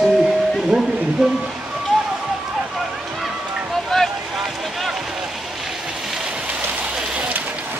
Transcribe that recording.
Rocky.